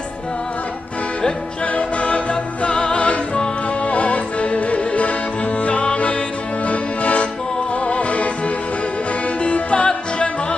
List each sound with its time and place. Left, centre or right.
1.7 s music: left
9.4 s music: left